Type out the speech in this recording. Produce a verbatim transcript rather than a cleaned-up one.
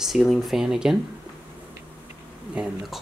Ceiling fan again, and the